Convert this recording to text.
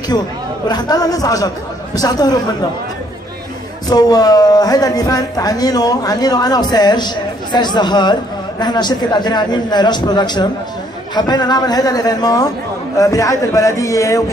You، ورح نضلنا نزعجك، مش رح تهرب منا. So هذا ال event عاملينه أنا وسيرج، سيرج زهار. نحن شركة Adrenaline Rush Production، حبينا نعمل هذا ال événement برعاية البلدية.